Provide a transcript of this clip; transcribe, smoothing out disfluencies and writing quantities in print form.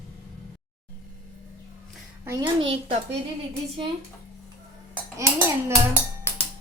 અહીંયા મેં એક તપેલી લીધી છે, એની અંદર.